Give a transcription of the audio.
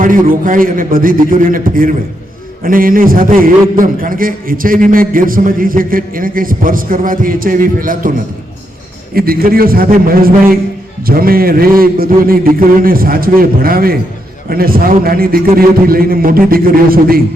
અઠવાડિયું રોકાઈ અને બધી દીકરીઓને ફેરવે અને એની સાથે એકદમ, કારણ કે એચઆઈવીમાં એક ગેરસમજ એ છે કે એને કંઈ સ્પર્શ કરવાથી એચઆઈવી ફેલાતો નથી. એ દીકરીઓ સાથે મહેશભાઈ જમે, રે, બધું, એની દીકરીઓને સાચવે, ભણાવે અને સાવ નાની દીકરીઓથી લઈને મોટી દીકરીઓ સુધી.